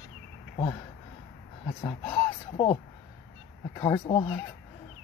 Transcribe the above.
What? That's not possible. My car's alive.